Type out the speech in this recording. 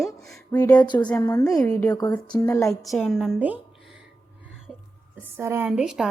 Video చూసే ముందు ఈ వీడియోకి ఒక చిన్న లైక్ చేయండి. సరే అండి, స్టార్ట్.